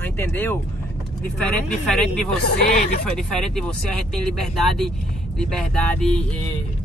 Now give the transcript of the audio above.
Entendeu? Diferente de você, a gente tem liberdade.